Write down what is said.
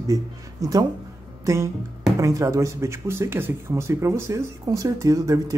Então, tem para entrada USB tipo C, que é essa aqui que eu mostrei para vocês, e com certeza deve ter.